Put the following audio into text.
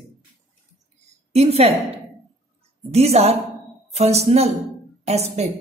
In fact, these are functional aspect.